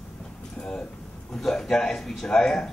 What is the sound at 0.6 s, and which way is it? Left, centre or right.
A man's voice, centre.